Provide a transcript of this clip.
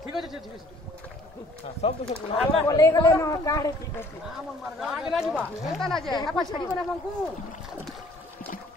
ଠିକ୍ ଅଛି, ଠିକ୍ ଅଛି। ସବ୍ ତ ସବୁ। ପଲେଇ ଗଲେ ନ, କାଢ଼େ ଠିକ୍ ଅଛି। ଆଗେ ନା ଯିବା। କେନ୍ତା ନା ଯେ, ହେପା ଛାଡ଼ିବ ନା ଆମକୁ।